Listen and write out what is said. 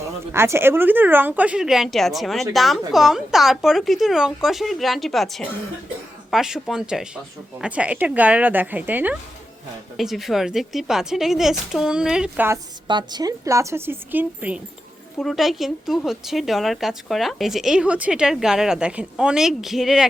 আচ্ছা, এগুলো কিন্তু রং কষের গ্যারান্টি আছে, মানে দাম কম তারপরও কিন্তু রং কষের গ্যারান্টি পাচ্ছেন। 550। আচ্ছা, এটা গারারা দেখাই, তাই না? হ্যাঁ। এই যে ভিউয়ার্স দেখতেই পাচ্ছেন, এটা কিন্তু স্টোনের কাজ পাচ্ছেন, প্লাস হচ্ছে স্কিন প্রিন্ট, পুরোটাই কিন্তু হচ্ছে ডলার কাজ করা। এই যে এই হচ্ছে এটার গারারা দেখেন, অনেক ঘেরের।